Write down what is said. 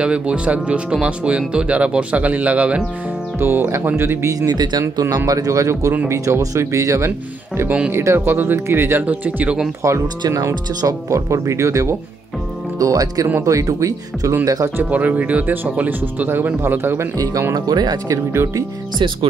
যাবে বৈশাখ জ্যৈষ্ঠ মাস পর্যন্ত, যারা বর্ষাকালীন লাগাবেন। তো এখন যদি বীজ নিতে চান তো নাম্বারে যোগাযোগ করুন, বীজ অবশ্যই পেয়ে যাবেন। এবং এটার কতদূর কী রেজাল্ট হচ্ছে, কীরকম ফল উঠছে না উঠছে, সব পরপর ভিডিও দেবো। তো আজকের মতো এইটুকুই, চলুন দেখা হচ্ছে পরের ভিডিওতে। সকলেই সুস্থ থাকবেন, ভালো থাকবেন, এই কামনা করে আজকের ভিডিওটি শেষ করছি।